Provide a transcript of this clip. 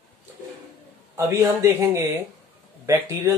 अभी हम देखेंगे बैक्टीरियल।